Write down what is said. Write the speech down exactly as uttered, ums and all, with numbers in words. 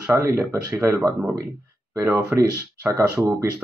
Sal y le persigue el Batmóvil, pero Freeze saca su pistola.